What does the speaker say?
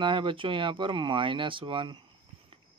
है बच्चों यहाँ पर -1।